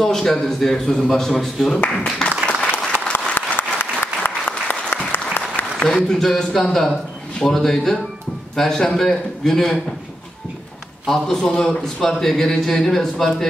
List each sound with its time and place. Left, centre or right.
0.0 s speech: centre
2.7 s applause: left
5.8 s speech: centre
11.1 s speech: centre